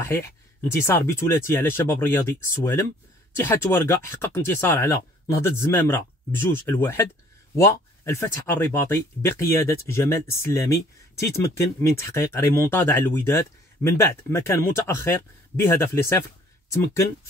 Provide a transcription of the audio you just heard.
صحيح، انتصار بثلاثيه على الشباب الرياضي السوالم. اتحاد توارقه حقق انتصار على نهضة الزمامره ب2-1، والفتح الرباطي بقيادة جمال السلامي تيتمكن من تحقيق ريمونتادا على الوداد من بعد ما كان متأخر بهدف لصفر، تمكن.